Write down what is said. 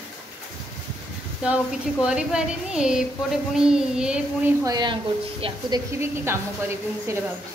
ତ ଆଉ କିଛି କରିପାରିନି। ଏପଟେ ପୁଣି ଇଏ ପୁଣି ହଇରାଣ କରୁଛି, ୟାକୁ ଦେଖିବି କି କାମ କରିବି ମୁଁ ସେଇଟା ଭାବୁଛି।